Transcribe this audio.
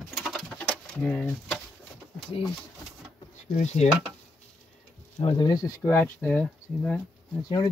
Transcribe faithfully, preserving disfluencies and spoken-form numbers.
And these screws here. Oh, there is a scratch there. See that? That's the only